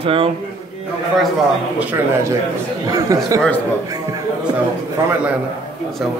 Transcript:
Town? First of all, it's Trinidad James. That's first of all. So, from Atlanta. So,